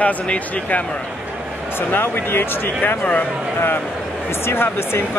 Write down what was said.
Has an HD camera. So now with the HD camera, you still have the same